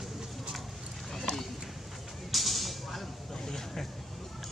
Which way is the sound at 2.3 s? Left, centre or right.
Centre.